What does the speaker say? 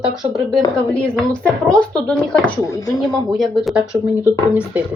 Так, щоб рибинка влізла. Ну все просто до не хочу і до не можу. Як би то так, щоб мені тут поміститися.